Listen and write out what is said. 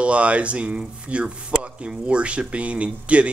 Idolizing, your fucking worshiping and getting.